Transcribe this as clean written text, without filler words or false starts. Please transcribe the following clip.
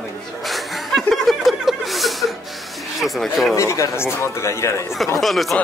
そうですね、今日のメディカルの質問とかいらないです。ご飯の質問。